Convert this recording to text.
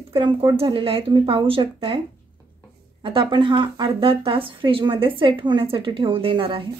क्रम कोट झालेला आहे, तुम्ही पाहू शकताय. आता आपण हा अर्धा तास फ्रीजमध्ये सेट होण्यासाठी ठेवू देणार आहे.